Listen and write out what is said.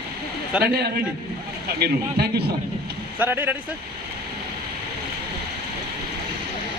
రండి రండి. మీరు. Thank you sir. Sir, ready ready sir.